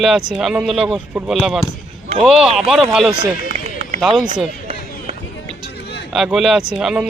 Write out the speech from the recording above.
আছে Anandanagar football lovers. ও আবারও ভালো সেভ, দারুণ সেভ। গোলে আছে আনন্দ।